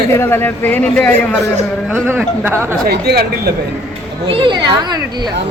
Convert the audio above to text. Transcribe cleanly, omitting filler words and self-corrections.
തന്നെ പേനിന്റെ കാര്യം പറഞ്ഞു, അതൊന്നും വേണ്ട. ശൈത്യ കണ്ടില്ല പേൻ. ഇല്ല, ഞാൻ കണ്ടിട്ടില്ല.